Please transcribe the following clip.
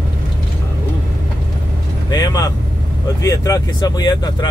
Nema od dvije trake, samo jedna traka.